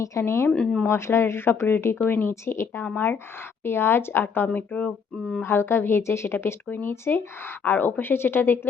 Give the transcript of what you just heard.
এখানে মশলা সব রেডি করে নিয়েছি। এটা আমার পেঁয়াজ আর টমেটো হালকা ভেজে সেটা পেস্ট করে নিয়েছি। আর ওপাশে যেটা দেখলে।